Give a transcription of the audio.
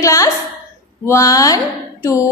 Class 1, 2.